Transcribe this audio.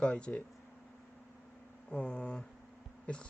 이제 S.